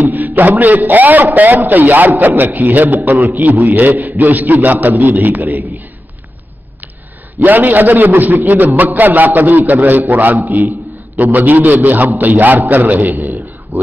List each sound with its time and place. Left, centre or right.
0.0 s music: right
0.4 s a man's voice: right
7.4 s a man's voice: right